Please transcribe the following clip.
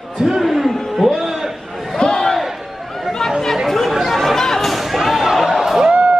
2, 1, fight!